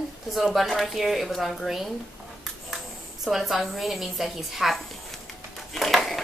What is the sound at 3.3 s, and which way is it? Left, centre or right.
Speech, centre.